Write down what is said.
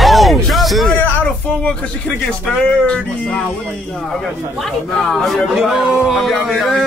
Oh, shit. Out of 4-1 because she couldn't get sturdy.